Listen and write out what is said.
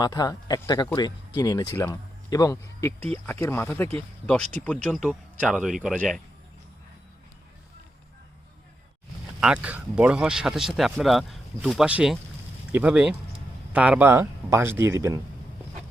মাথা 1 টাকা করে কিনে এনেছিলাম এবং একটি আখের মাথা থেকে 10টি পর্যন্ত চারা তৈরি করা যায়। আখ বড় হওয়ার সাথে সাথে আপনারা দুপাশে এভাবে তার বা বাঁশ দিয়ে দিবেন।